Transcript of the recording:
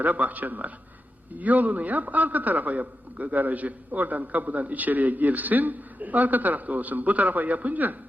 Bahçen var. Yolunu yap, arka tarafa yap garajı. Oradan kapıdan içeriye girsin, arka tarafta olsun. Bu tarafa yapınca